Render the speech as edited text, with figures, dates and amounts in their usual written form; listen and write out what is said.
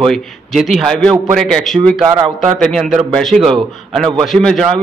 હોય, જેથી હાઈવે ઉપર એક એક્સયુવી કાર આવતા તેની અંદર બેસી ગયો અને વસીમે જણાવ્યું.